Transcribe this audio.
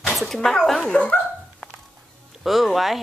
Let's look at my phone. Oh, I